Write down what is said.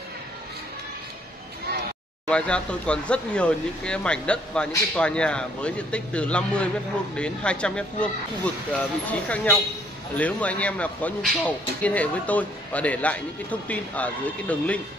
Ngoài ra tôi còn rất nhiều những cái mảnh đất và những cái tòa nhà với diện tích từ 50 m² đến 200 m², khu vực vị trí khác nhau. Nếu mà anh em nào có nhu cầu thì liên hệ với tôi và để lại những cái thông tin ở dưới cái đường link.